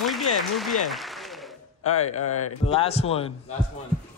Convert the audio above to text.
Muy bien, muy bien. All right, all right. Last one. Last one.